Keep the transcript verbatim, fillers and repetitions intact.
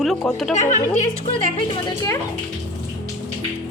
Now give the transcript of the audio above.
কতটা আমি টেস্ট করে দেখাই তোমাদেরকে।